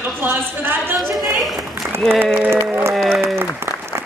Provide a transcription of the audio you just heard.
Applause for that, don't you think? Yay!